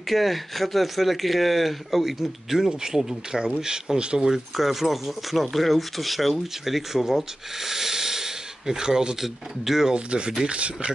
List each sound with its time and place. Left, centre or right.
0.1 s speech: centre; by 4.3 s right
4.3 s speech: centre
9.9 s speech: right